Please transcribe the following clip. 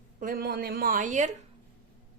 Лимони Майер.